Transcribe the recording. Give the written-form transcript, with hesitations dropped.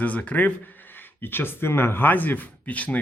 Закрив, і частина газів пічних.